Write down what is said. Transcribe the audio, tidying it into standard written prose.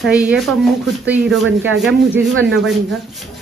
सही है, पम्मू खुद तो हीरो बन के आ गया, मुझे भी बनना पड़ेगा।